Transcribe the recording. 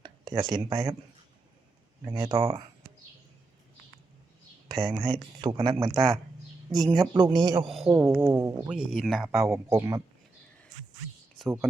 ธีรศิลป์ไปครับ ยังไงต่อ แทงมาให้สุพนัทเหมือนตา ยิงครับลูกนี้ โอ้โหหน้าเป้าคมๆครับ สุพ